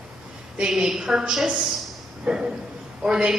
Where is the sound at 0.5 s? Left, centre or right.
Centre.